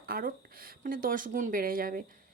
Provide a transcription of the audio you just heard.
আরও মানে 10 গুণ বেড়ে যাবে।